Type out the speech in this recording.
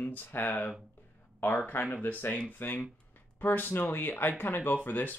Are kind of the same thing. Personally, I'd kind of go for this.